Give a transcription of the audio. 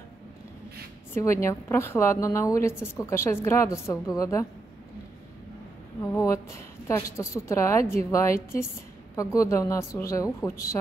Сегодня прохладно на улице. Сколько? 6 градусов было, да? Вот. Так что с утра одевайтесь. Погода у нас уже ухудшается.